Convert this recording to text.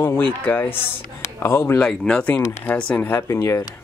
1 week, guys. I hope like nothing hasn't happened yet.